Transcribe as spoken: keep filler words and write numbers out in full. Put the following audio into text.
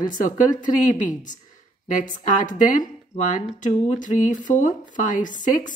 Will circle three beads. Let's add them. one, two, three, four, five, six.